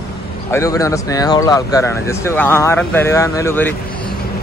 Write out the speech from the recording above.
അതിലുപരി നല്ല സ്നേഹമുള്ള ആൾക്കാരാണ്. ജസ്റ്റ് ആഹാരം തരിക എന്നതിലുപരി.